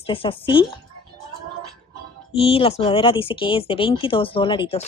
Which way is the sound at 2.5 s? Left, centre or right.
Left.